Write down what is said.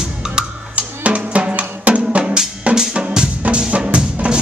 (no speech)